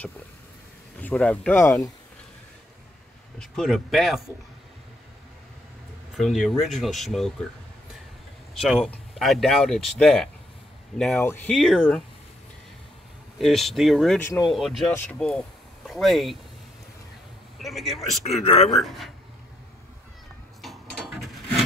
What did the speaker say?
So what I've done is put a baffle from the original smoker. So I doubt it's that. Now here is the original adjustable plate. Let me get my screwdriver.